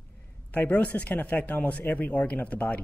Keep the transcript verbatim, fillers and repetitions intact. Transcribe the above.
Fibrosis can affect almost every organ of the body.